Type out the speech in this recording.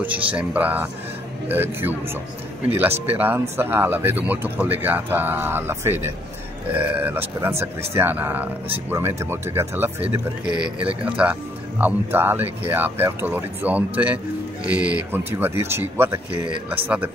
Ci sembra chiuso. Quindi la speranza la vedo molto collegata alla fede. La speranza cristiana sicuramente molto legata alla fede, perché è legata a un tale che ha aperto l'orizzonte e continua a dirci: guarda che la strada è